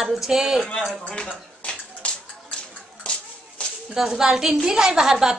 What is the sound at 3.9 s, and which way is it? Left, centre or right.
Speech, centre.